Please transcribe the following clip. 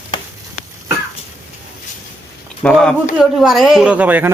বাবা বুদ্ধি উঠি বারে। পুরো যাবা এখানে।